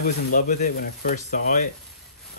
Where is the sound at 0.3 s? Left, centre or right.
Left.